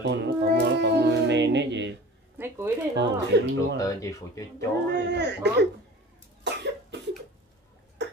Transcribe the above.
Nó có mua mê nè gì. Này cuối đây nó. Đồ tờ gì phụ cho chó.